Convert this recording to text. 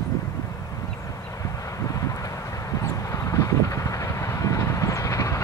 (no speech)